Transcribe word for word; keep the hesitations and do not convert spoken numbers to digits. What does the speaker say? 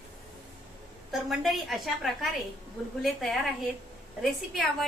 तर मंडळी, अशा प्रकारे गुलगुले तयार आहेत. रेसिपी आवड.